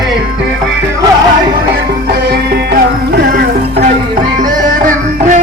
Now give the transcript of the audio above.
விடுவாயோ என்றே கைவிடேனென்றே.